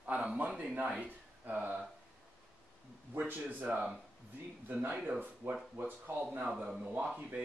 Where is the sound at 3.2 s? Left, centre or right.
Right.